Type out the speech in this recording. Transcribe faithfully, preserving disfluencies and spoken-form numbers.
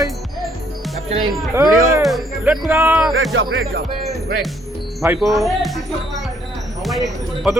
Capturing video. Let. Great job, great job, great. ভাইপো।